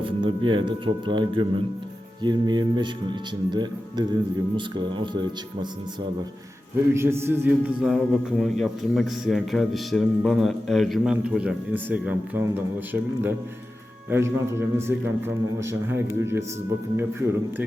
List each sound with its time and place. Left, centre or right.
0.0 s speech: right
6.9 s a man's voice: centre